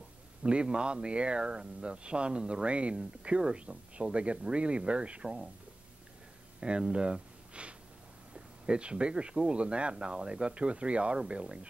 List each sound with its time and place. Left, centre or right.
0.4 s speech: right
6.6 s speech: right